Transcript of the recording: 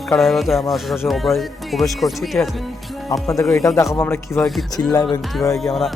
কাটা হয়ে গেছে, আমরা সরাসরি প্রবেশ করছি, ঠিক আছে। আপনাদেরকে এটাও দেখাবো আমরা কীভাবে কি চিল্লাই এবং কীভাবে কি আমরা।